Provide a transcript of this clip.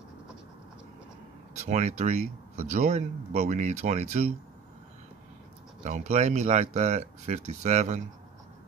23 for Jordan, but we need 22. Don't play me like that. 57.